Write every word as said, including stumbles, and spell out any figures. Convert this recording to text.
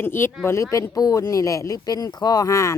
อิฐบ่หรือเป็นปูนนี่แหละ หรือเป็นข้อห่าน.